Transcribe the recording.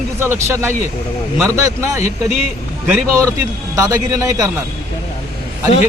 लक्ष नाहीये. मर्द आहेत ना, हे कधी गरिबावरती दादागिरी नाही करणार. आणि हे.